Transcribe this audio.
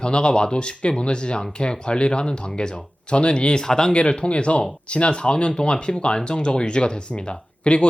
변화가 와도 쉽게 무너지지 않게 관리를 하는 단계죠. 저는 이 4단계를 통해서 지난 4, 5년 동안 피부가 안정적으로 유지가 됐습니다. 그리고